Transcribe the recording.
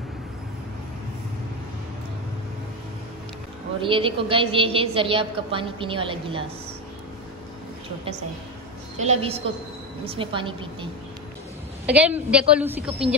और ये देखो गाइस, ये है ज़रियाब का पानी पीने वाला गिलास, छोटा सा है। चलो अभी इसको इसमें पानी पीते हैं। अगर देखो लूसी को पिंजरा।